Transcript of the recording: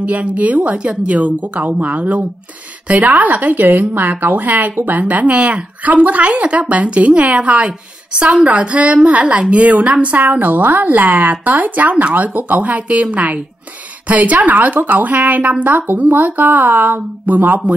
Gian díu ở trên giường của cậu mợ luôn. Thì đó là cái chuyện mà cậu hai của bạn đã nghe, không có thấy nha các bạn, chỉ nghe thôi. Xong rồi thêm hả là nhiều năm sau nữa là tới cháu nội của cậu hai Kim này. Thì cháu nội của cậu hai năm đó cũng mới có 11,